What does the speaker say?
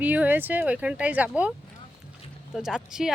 বিয়ে হয়েছে, ওইখানটায় যাব। তো যাচ্ছি।